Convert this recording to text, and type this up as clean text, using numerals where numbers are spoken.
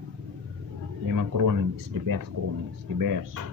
Memang Kurunan is the best, Kurunan is the best.